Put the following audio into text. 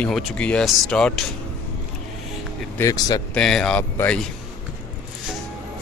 हो चुकी है स्टार्ट, देख सकते हैं आप भाई।